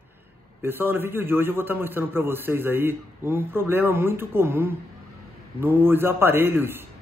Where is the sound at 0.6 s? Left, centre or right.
Centre.